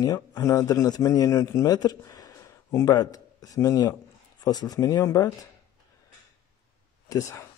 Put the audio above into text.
هنا درنا 8 نيوتن متر، ومن بعد 8.8، ومن بعد 9.